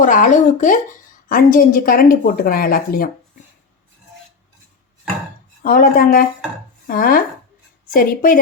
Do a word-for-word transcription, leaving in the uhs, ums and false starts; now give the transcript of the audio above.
ஒரு அளவுக்கு அஞ்சு அஞ்சு கரண்டி போட்டுக்கிறேன் எல்லாத்துலேயும். அவ்வளோதாங்க. ஆ சரி, இப்போ இதை.